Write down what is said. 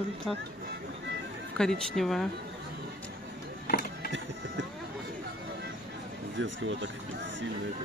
Результат. Коричневая. С детского так сильно это.